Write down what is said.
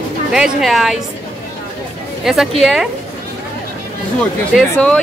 R$ 10. Essa aqui é? 18.